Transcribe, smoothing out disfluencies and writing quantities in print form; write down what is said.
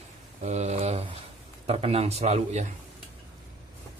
Terkenang selalu ya.